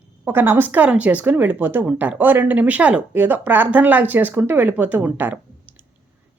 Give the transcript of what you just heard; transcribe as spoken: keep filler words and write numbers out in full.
ఒక నమస్కారం చేసుకుని వెళ్ళిపోతూ ఉంటారు. ఓ రెండు నిమిషాలు ఏదో ప్రార్థనలాగా చేసుకుంటూ వెళ్ళిపోతూ ఉంటారు.